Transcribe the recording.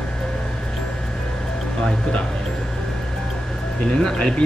아, 이쁘다. 얘네도. 얘네는.